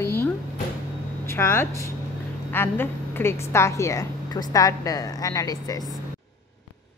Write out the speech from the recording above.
In, charge, and click start here to start the analysis.